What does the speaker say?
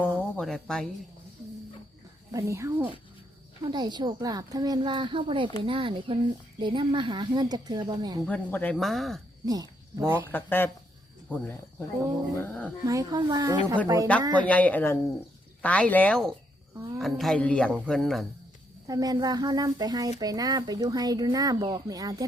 บ่ได้ไป บัดนี้เฮาได้โชคลาภถ้าแม่นว่าเฮาบ่ได้ไปหน้านี่เพิ่นได้นำมาหาเฮือนจักเทื่อบ่แม่ เพิ่นบ่ได้มา แน่ บอกตั้งแต่พุ่นแล้วเพิ่นก็บ่มา หมายความว่า เออเพิ่น ถ้าไป รู้จัก หน้า พ่อใหญ่อันนั้นตายแล้ว อ๋อ อันไทยเลี้ยงเพิ่นนั่น ถ้าแม่นว่าเฮานำไปให้ไปหน้าไปอยู่ให้ดูหน้าบอกนี่อาจจะ